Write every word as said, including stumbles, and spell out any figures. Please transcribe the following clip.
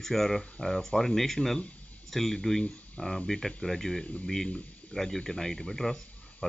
If you are a foreign national, still doing uh, B Tech graduate, being graduate in I I T Madras or